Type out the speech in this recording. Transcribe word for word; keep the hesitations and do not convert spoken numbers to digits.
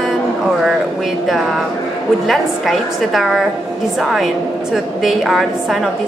Or with, uh, with landscapes that are designed, so they are the sign of this.